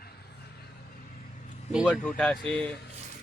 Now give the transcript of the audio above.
તુવર ઠૂઠા છે.